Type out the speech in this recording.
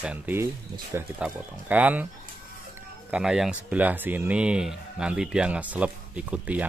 Cm. Ini sudah kita potongkan. Karena yang sebelah sini nanti dia ngeslep ikuti yang